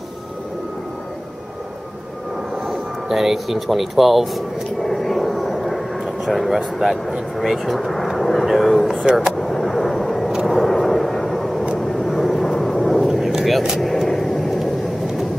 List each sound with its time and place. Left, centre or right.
3.1 s speech: centre
9.1 s speech: centre
9.4 s vehicle: centre
13.7 s vehicle: centre